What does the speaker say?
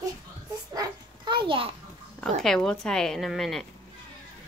It's not tied yet. Okay, we'll tie it in a minute.